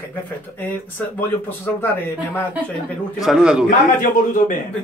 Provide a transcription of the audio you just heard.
Ok, perfetto. E posso salutare mia madre, cioè per l'ultima. Saluta tutti. Mamma, ti ho voluto bene.